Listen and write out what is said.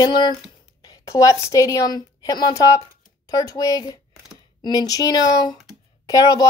Schindler, Collapse Stadium, Hitmontop, Turtwig, Minccino, Carol.